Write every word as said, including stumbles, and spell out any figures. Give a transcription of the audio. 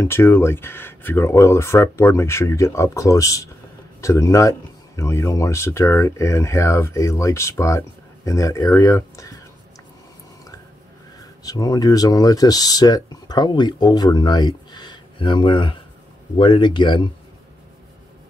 To. Like if you're gonna oil the fretboard, make sure you get up close to the nut. You know, you don't wanna sit there and have a light spot in that area. So what I'm gonna do is I'm gonna let this sit probably overnight, and I'm gonna wet it again.